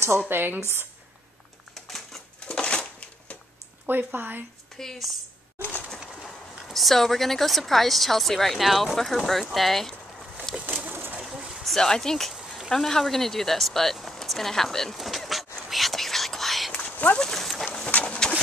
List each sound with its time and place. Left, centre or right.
0.3 s speech: right
1.7 s typewriter: centre
2.4 s a sound: centre
3.8 s speech: right
4.7 s speech: centre
6.2 s speech: centre
10.7 s bird: right
11.2 s a sound: centre
11.6 s speech: centre
15.0 s whispering: centre
16.9 s dog: left
17.2 s dog: centre
17.9 s a sound: left